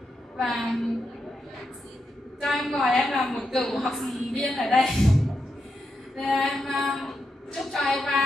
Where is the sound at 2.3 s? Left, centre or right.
Centre.